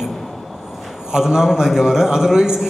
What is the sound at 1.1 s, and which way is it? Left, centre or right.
A man's voice, centre.